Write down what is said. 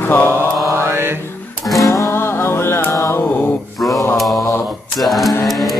คอย ขอเอาเหล้า ปลอบใจ